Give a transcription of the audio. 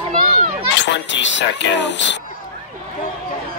20 seconds.